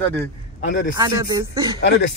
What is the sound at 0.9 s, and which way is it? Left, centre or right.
Speech, centre.